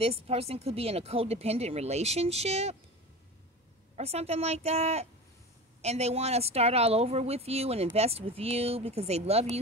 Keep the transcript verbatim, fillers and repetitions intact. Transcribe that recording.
This person could be in a codependent relationship or something like that. And they want to start all over with you and invest with you because they love you.